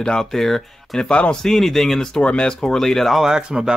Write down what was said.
Out there. And if I don't see anything in the store Mezco related, I'll ask them about.